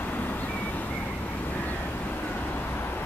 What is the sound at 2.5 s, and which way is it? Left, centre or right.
Vehicle, left.